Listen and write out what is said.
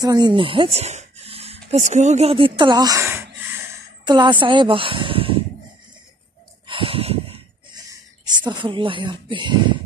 راني نهت parce que regardez الطلعة، طلعه صعيبة. استغفر الله يا ربي.